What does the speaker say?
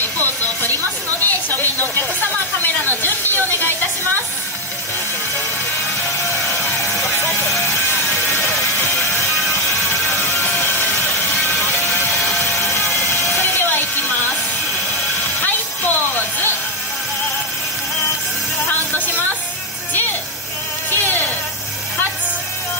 ポーズを取りますので、正面のお客様、カメラの準備をお願いいたします。それではいきます。はい、ポーズ。カウントします。10、9、8。